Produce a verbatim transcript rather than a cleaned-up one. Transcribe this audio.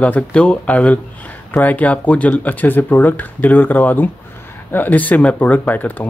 बता सकते हो। I will try कि आपको जल्द अच्छे से प्रोडक्ट डिलीवर करवा दूँ जिससे मैं प्रोडक्ट बाय करता हूँ।